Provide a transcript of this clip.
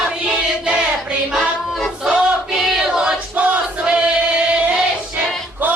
Іде приймак, сопілочко свище.